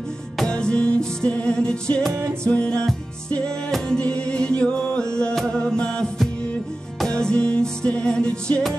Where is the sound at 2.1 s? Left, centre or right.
Right.